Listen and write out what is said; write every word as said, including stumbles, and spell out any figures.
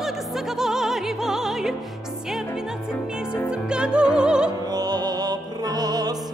Заговаривай все двенадцать месяцев в году.